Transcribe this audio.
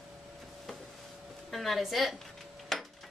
And that is it.